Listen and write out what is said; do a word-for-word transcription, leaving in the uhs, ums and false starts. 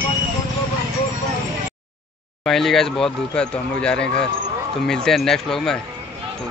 Finally guys बहुत धूप है तो हम लोग जा रहे हैं घर। तो मिलते हैं नेक्स्ट व्लॉग में। तो।